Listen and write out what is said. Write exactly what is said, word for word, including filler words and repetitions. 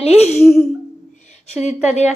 সুদীপ্তাদির।